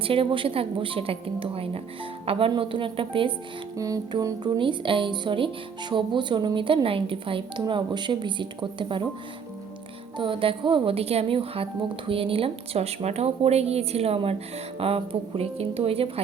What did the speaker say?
ছেড়ে বসে থাকবো সেটা কিন্তু হয় না। আবার নতুন একটা পেজ টুনটুনি, এই সরি, সবুজ অনুমিতা 95, তোমরা অবশ্যই ভিজিট করতে পারো। তো দেখো ওদিকে আমি হাত মুখ ধুয়ে নিলাম, চশমাটাও পড়ে গিয়েছিল আমার পুকুরে, কিন্তু ওই যে।